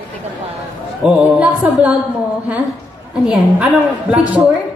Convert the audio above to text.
Oo. Good luck sa vlog mo, ha? Ano yan? Anong vlog mo? Picture?